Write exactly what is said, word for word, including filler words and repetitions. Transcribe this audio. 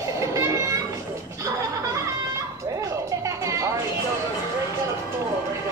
All right, so the rank out of four, rank.